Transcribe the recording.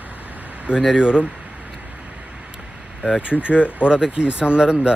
Öneriyorum. Çünkü oradaki insanların da